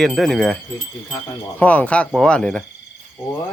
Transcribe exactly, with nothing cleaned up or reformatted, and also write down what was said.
นเด้อนี่แหม่ คือคือคักมันบอก ห้องคักบ่ว่านี่นะ โอ้ย.